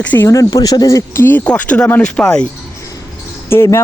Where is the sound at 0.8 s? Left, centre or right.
Left; by 2.5 s centre.